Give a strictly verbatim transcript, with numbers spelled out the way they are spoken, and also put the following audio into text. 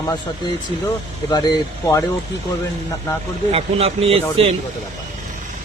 আমার সাথে ছিল। এবারে পরেও কি করবেন না- না করবে এখন আপনি ওটা ওর এসছেন। ব্যক্তিগত ব্যাপার।